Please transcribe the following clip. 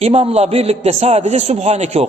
İmamla birlikte sadece Sübhaneke.